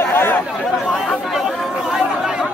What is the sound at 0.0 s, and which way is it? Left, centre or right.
Chatter, left.